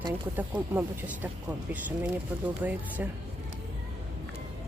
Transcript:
Таку, мабуть, ось таку більше мені подобається.